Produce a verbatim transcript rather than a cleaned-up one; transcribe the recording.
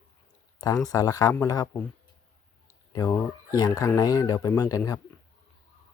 ทางสารคามหมดแล้วครับผม เดี๋ยวอหย่างข้างในเดี๋ยวไปเมืองกันครับ